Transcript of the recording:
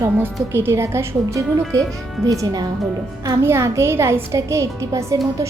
সমস্ত কেটে রাখা সবজিগুলোকে ভেজে নেওয়া হলো। আমি আগেই রাইসটাকে 80% মতো।